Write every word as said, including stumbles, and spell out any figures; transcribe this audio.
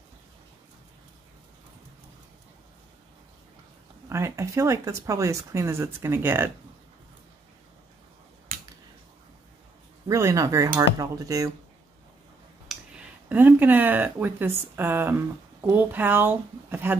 I, I feel like that's probably as clean as it's gonna get. Really not very hard at all to do. And then I'm gonna, with this um, Ghoul Pal, I've had